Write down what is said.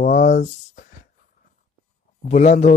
आवाज़ बुलंद हो।